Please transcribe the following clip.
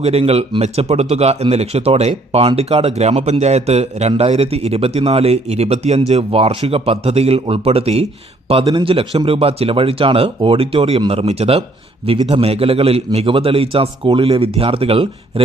സൗകര്യങ്ങൾ മെച്ചപ്പെടുത്തുക എന്ന ലക്ഷ്യത്തോടെ പാണ്ടിക്കാട് ഗ്രാമപഞ്ചായത്ത് 2024-25 വാർഷിക പദ്ധതിയിൽ ഉൾപ്പെടുത്തി 15 ലക്ഷം രൂപ ചിലവഴിച്ചാണ് ഓഡിറ്റോറിയം നിർമ്മിച്ചത്. വിവിധ മേഖലകളിൽ മികവ് തെളിയിച്ച സ്കൂളിലെ വിദ്യാർത്ഥികൾ.